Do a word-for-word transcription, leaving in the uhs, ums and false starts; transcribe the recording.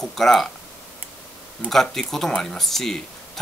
ここから向かっていくこともありますし。